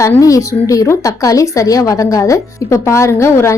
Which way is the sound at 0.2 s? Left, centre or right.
Left.